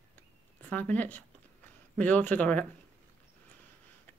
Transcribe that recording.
5 minutes. My daughter got it.